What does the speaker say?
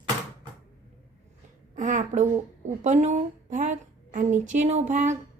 આ આપણો ઉપરનો ભાગ, આ નીચેનો ભાગ.